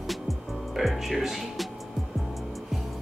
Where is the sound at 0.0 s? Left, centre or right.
Centre.